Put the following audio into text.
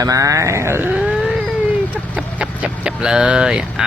ไหมเอ้ยจับจับจับจับจับเลย